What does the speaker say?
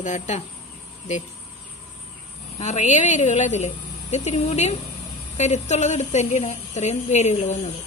ഇതാട്ടാ, ദേ നിറയെ വേരുകൾ ഇതില്. ഇത് ഇത്തിരി കൂടിയും കരുത്തുള്ളത് എടുത്തതിന്റെയാണ് ഇത്രയും വേരുകൾ വന്നത്.